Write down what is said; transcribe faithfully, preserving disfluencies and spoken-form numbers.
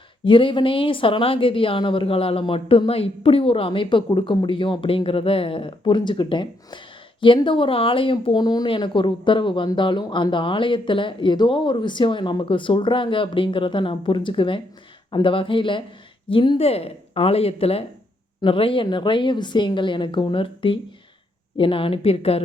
இறைவனே சரணாகதி ஆனவர்களால் மட்டும்தான் இப்படி ஒரு அமைப்பை கொடுக்க முடியும் அப்படிங்கிறத புரிஞ்சுக்கிட்டேன். எந்த ஒரு ஆலயம் போகணுன்னு எனக்கு ஒரு உத்தரவு வந்தாலும் அந்த ஆலயத்தில் ஏதோ ஒரு விஷயம் நமக்கு சொல்கிறாங்க அப்படிங்கிறத நான் புரிஞ்சுக்குவேன். அந்த வகையில் இந்த ஆலயத்தில் நிறைய நிறைய விஷயங்கள் எனக்கு உணர்த்தி என்னை அனுப்பியிருக்காரு.